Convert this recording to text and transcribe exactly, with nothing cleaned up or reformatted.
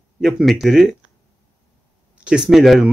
Yapım ekleri kesmeyle ayrılmaz.